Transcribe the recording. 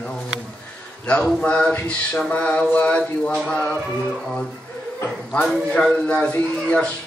له ما في السماوات وما في الأرض. من ذا الذي يشفع.